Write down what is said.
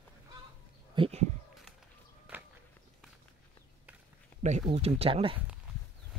Đấy. Đây u trứng trắng đây.